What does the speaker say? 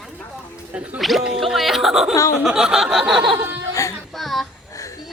Có quay không? Không.